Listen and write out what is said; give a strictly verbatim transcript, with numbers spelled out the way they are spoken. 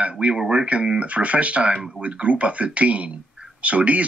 We were working for the first time with Grupa thirteen. So these